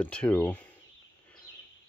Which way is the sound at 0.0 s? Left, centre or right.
Centre.